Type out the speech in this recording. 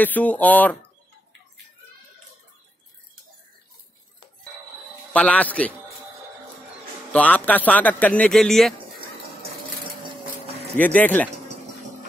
टेसू और पलास के। तो आपका स्वागत करने के लिए ये देख लें।